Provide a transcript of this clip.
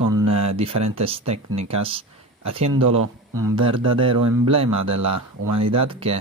Con diferentes técnicas, haciéndolo un verdadero emblema de la humanidad que